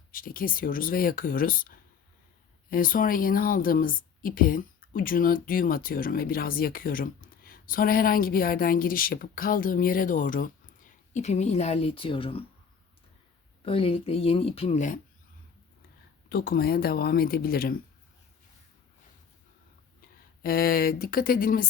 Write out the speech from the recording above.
İşte kesiyoruz ve yakıyoruz. Sonra yeni aldığımız ipin ucuna düğüm atıyorum ve biraz yakıyorum. Sonra herhangi bir yerden giriş yapıp kaldığım yere doğru ipimi ilerletiyorum. Böylelikle yeni ipimle dokumaya devam edebilirim. Dikkat edilmesi